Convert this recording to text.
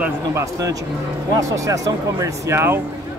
Ajudam bastante, com a associação comercial.